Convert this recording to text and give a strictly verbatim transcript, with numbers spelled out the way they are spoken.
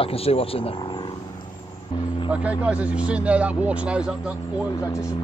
Back and see what's in there. Okay guys, as you've seen there, that water now is that, that oil is now disappearing.